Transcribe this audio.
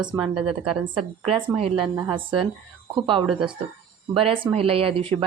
मानला जातो, कारण सगळ्याच महिलांना हा सण खूप आवडत असतो. बऱ्याच महिला या दिवशी.